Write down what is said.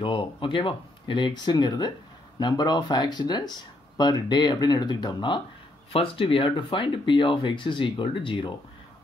ஓகேவா? இதில் எக்ஸுங்கிறது number of accidents per day அப்படின்னு எடுத்துக்கிட்டோம்னா, first we have to find P of x is equal to 0.